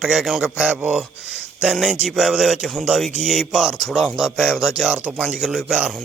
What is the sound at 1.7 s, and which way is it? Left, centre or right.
Speech, centre.